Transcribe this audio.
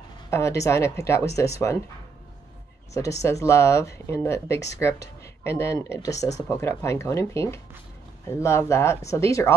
Design I picked out was this one. So it just says love in the big script, and then it just says the polka dot pine cone in pink. I love that. So these are all